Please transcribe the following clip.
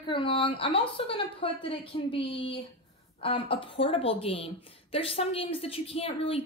Long. I'm also going to put that it can be a portable game. There's some games that you can't really